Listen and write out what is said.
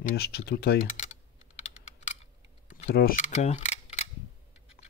Jeszcze tutaj troszkę.